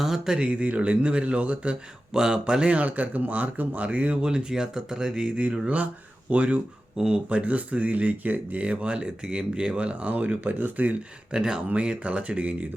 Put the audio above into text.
രീതിയിലുള്ള, ഇന്ന് വരെ ലോകത്ത് പല ആൾക്കാർക്കും ആർക്കും അറിയുക പോലും ചെയ്യാത്തത്ര രീതിയിലുള്ള ഒരു പരിതസ്ഥിതിയിലേക്ക് ജയപാൽ എത്തുകയും ജയപാൽ ആ ഒരു പരിതസ്ഥിതിയിൽ തന്റെ അമ്മയെ തളച്ചിടുകയും ചെയ്തു.